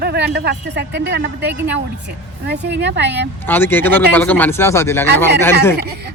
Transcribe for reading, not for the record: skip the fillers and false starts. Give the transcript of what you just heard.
കണ്ട് first second കണ്ടപ്പോഴത്തേക്ക് ഞാൻ ഓടിച്ച്. എന്ന് വെച്ച് കഴിഞ്ഞാൽ അത് കേൾക്കുന്നവർക്ക് പലർക്കും മനസ്സിലാവാൻ സാധ്യത അങ്ങനെ പറഞ്ഞാൽ.